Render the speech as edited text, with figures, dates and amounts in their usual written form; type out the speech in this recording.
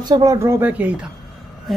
सबसे बड़ा ड्रॉबैक यही था।